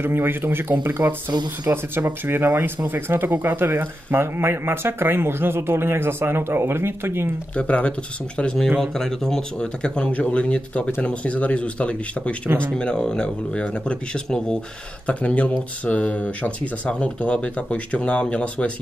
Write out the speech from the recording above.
Domnívají, že to může komplikovat celou tu situaci třeba při vyjednávání smluv. Jak se na to koukáte vy? Má třeba kraj možnost do toho nějak zasáhnout a ovlivnit to dění? To je právě to, co jsem už tady zmiňoval. Kraj do toho moc tak jako nemůže ovlivnit to, aby ty nemocnice tady zůstaly, když ta pojišťovna s nimi nepodepíše smlouvu, tak neměl moc šancí zasáhnout do toho, aby ta pojišťovna měla svoje